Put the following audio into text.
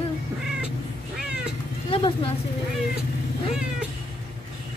Labas mo si Wiwi.